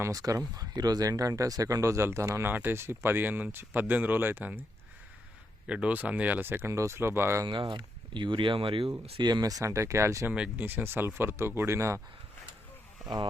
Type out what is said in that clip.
నమస్కారం. ఈరోజు ఏంటంటే సెకండ్ డోస్ చల్లుతాను. నాటేసి 15 నుంచి 18 రోజులు అవుతుంది. ఇక డోస్ అందియాలి. సెకండ్ డోస్లో భాగంగా యూరియా మరియు సిఎంఎస్ అంటే కాల్షియం, మెగ్నీషియం, సల్ఫర్తో కూడిన.